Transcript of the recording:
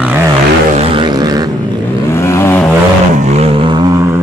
(no speech)